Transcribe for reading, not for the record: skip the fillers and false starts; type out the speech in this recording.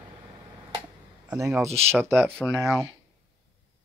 I think I'll just shut that for now.